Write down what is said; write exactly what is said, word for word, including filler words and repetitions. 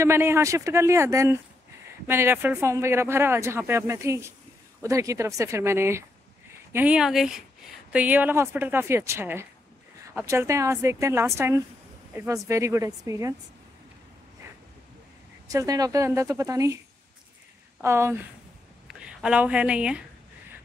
जब मैंने यहाँ शिफ्ट कर लिया, then मैंने रेफरल फॉर्म वगैरह भरा, जहाँ पे अब मैं थी उधर की तरफ से, फिर मैंने यहीं आ गई। तो ये वाला हॉस्पिटल काफ़ी अच्छा है। अब चलते हैं, आज देखते हैं। Last time it was very good experience. चलते हैं, डॉक्टर अंदर तो पता नहीं अलाउ है नहीं है।